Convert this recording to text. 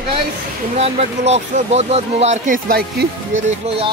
Guys Imran Bhatt vlogs में बहुत बहुत मुबारक है इस बाइक की। ये देख लो यार।